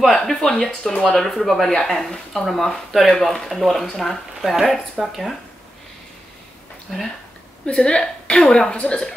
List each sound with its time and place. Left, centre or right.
0.0 s a woman's voice: centre
6.9 s speech: centre
7.6 s a woman's voice: centre